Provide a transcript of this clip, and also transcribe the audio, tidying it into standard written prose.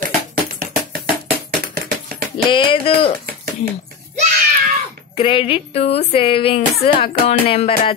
లేదు. Credit to savings account number.